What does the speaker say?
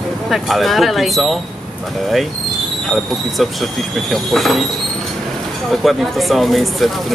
ale Tak, na relej. póki Co, na relej, ale póki co przyszliśmy się posilić. Dokładnie w to samo miejsce, w którym